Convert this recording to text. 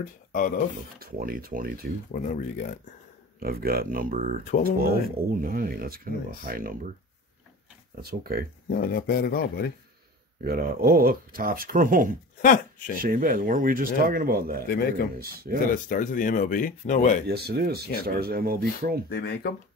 Out of 2022. What number you got? I've got number 1209. 1209. That's kind of a high number. That's okay. No, not bad at all, buddy. You got a, oh, look, Topps Chrome. Shane Baz. Weren't we just talking about that? They make them. Nice. Yeah. Is that a Stars of the MLB? No way. Yes, it is. Can't Stars of MLB Chrome. They make them?